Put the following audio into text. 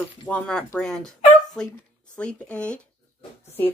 Walmart brand sleep aid to see if